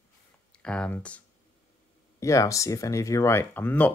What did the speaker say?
And yeah, I'll see if any of you are right. I'm not